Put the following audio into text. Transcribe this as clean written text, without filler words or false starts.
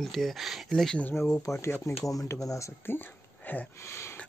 मिलती है इलेक्शंस में, वो पार्टी अपनी गवर्नमेंट बना सकती है।